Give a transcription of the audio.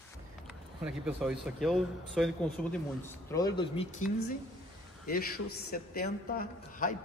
Olha aqui, pessoal, isso aqui é o sonho de consumo de muitos. Troller 2015, eixo 70 High.